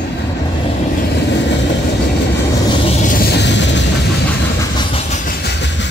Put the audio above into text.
(no speech)